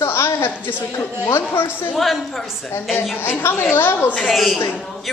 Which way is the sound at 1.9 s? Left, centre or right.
Centre.